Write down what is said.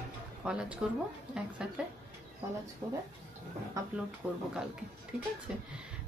Collage করব একসাথে, collage করে আপলোড করব কালকে, ঠিক আছে?